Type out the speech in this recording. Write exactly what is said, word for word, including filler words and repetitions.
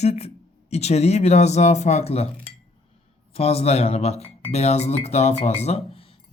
Süt içeriği biraz daha farklı. Fazla yani bak. Beyazlık daha fazla.